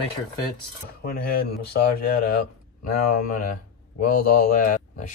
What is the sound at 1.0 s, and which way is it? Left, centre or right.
Speech, left.